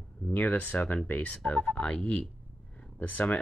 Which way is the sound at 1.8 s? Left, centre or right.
Left.